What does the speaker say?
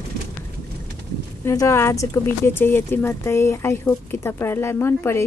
र आजको भिडियो चाहिँ यति मात्रै। I hope कि तपाईँहरूलाई मन पर्यो।